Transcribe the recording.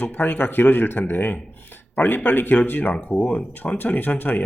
파니까 길어질 텐데 빨리빨리 길어지진 않고 천천히 천천히.